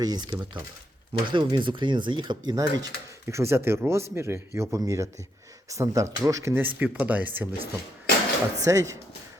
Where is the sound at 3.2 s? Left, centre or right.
Right.